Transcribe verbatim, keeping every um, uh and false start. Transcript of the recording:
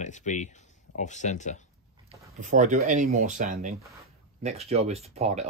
It to be off center. Before I do any more sanding, next job is to part it.